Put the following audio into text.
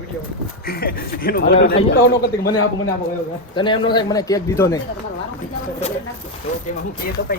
એનું મોઢું ઉતાવળ ન કરતી કે મને આપો, મને આપો, ગયો. તને એમ ન થાય કે મને કેક દીધો નહીં. તો તેમાં હું કેક કપાઈ.